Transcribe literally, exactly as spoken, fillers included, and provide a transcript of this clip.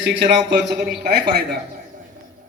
शिक्षणावर खर्च करून काय फायदा?